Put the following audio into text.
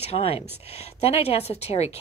Times. Then I danced with Terry.